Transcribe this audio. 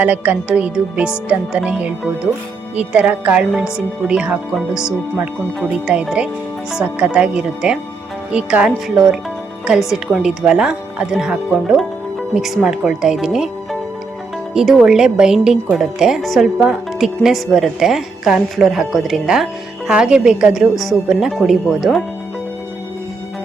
ಕಾಲಕ್ಕಂತೂ ಇದು ಬೆಸ್ಟ್ ಅಂತಲೇ ಹೇಳ್ಬೋದು. ಈ ಥರ ಕಾಳು ಮೆಣಸಿನ ಪುಡಿ ಹಾಕ್ಕೊಂಡು ಸೂಪ್ ಮಾಡ್ಕೊಂಡು ಕುಡಿತಾ ಇದ್ದರೆ ಸಖತ್ತಾಗಿರುತ್ತೆ. ಈ ಕಾರ್ನ್ ಫ್ಲೋರ್ ಕಲಸಿಟ್ಕೊಂಡಿದ್ವಲ್ಲ, ಅದನ್ನು ಹಾಕ್ಕೊಂಡು ಮಿಕ್ಸ್ ಮಾಡ್ಕೊಳ್ತಾ ಇದ್ದೀನಿ. ಇದು ಒಳ್ಳೆ ಬೈಂಡಿಂಗ್ ಕೊಡುತ್ತೆ, ಸ್ವಲ್ಪ ಥಿಕ್ನೆಸ್ ಬರುತ್ತೆ ಕಾರ್ನ್ಫ್ಲೋರ್ ಹಾಕೋದ್ರಿಂದ. ಹಾಗೆ ಬೇಕಾದರೂ ಸೂಪನ್ನು ಕುಡಿಬೋದು.